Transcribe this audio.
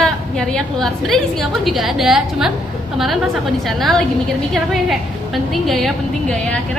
Nyarinya keluar. Sebenarnya di Singapura juga ada, cuman kemarin pas aku di sana lagi mikir-mikir apa yang kayak penting gak ya, penting gak ya. Akhirnya.